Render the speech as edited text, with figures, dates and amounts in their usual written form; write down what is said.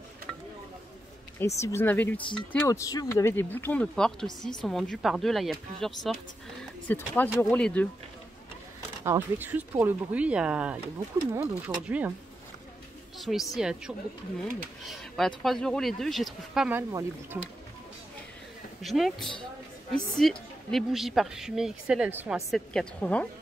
Et si vous en avez l'utilité, au-dessus, vous avez des boutons de porte aussi. Ils sont vendus par deux. Là, il y a plusieurs sortes. C'est 3 € les deux. Alors, je m'excuse pour le bruit. Il y a beaucoup de monde aujourd'hui, hein. Ils sont ici, il y a toujours beaucoup de monde. Voilà, 3 € les deux. Je les trouve pas mal, moi, les boutons. Je monte ici. Les bougies parfumées XL, elles sont à 7,80.